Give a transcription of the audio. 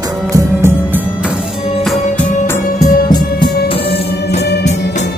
(no speech)